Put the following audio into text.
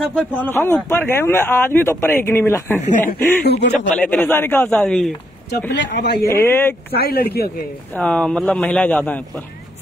हम ऊपर गए, उनमें आदमी तो ऊपर एक नहीं मिला। चप्पल इतनी सारी कहाँ से आ गई? चप्पलें अब आई है एक सारी लड़कियों के, मतलब महिलाएं ज्यादा हैं ऊपर।